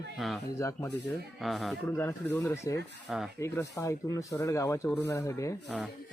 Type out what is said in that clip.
म्हणजे जाकमातेचे. इकडून जाण्यासाठी दोन रस्ते आहेत. एक रस्ता हा इथून सरळ गावाच्या वरून जाण्यासाठी आहे.